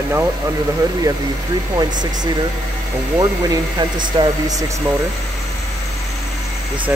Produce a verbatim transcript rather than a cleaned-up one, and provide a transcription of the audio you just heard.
Now under the hood we have the three point six liter award-winning Pentastar V six motor. This